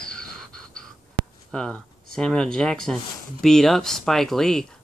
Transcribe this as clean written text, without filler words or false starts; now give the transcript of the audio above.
Samuel Jackson beat up Spike Lee.